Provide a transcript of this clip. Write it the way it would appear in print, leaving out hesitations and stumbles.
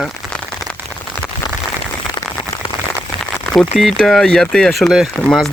প্রতিটা ইয়াতে আসলে মাছ।